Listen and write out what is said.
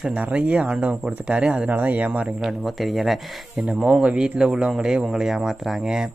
நிறைய ஆண்டவன் கொடுத்துட்டாரு. அதனால தான் ஏமாறுறீங்களோ என்னமோ தெரியலை. என்னமோ உங்கள் வீட்டில் உள்ளவங்களே உங்களை ஏமாத்துறாங்க.